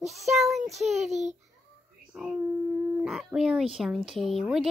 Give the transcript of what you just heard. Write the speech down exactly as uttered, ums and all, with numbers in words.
We're selling kitty. Um, not really selling kitty. We're